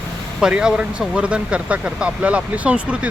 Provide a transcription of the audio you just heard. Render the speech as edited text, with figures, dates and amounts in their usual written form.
पर्यावरण संवर्धन करता करता आपल्याला आपली संस्कृती.